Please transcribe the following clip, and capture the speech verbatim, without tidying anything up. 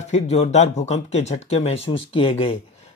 फिर जोरदार भूकंप के झटके महसूस किए गए।